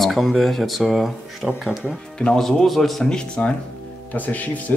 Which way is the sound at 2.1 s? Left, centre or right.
Centre.